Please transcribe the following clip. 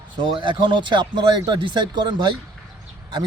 So এখন হচ্ছে আপনারা এটা ডিসাইড করেন ভাই। আমি।